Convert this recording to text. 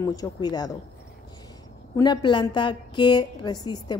Mucho cuidado. Una planta que resiste.